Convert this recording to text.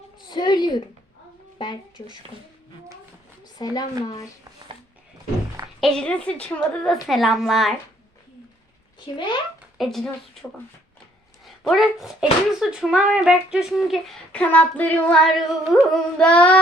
Söylüyorum. Berk Coşkun. Selamlar. Ecrin Suçum'a da selamlar. Kime? Ecrin Suçuma. Bu arada Ecrin Suçuma ve Berk Coşkun ki kanatlarım var ruhumda.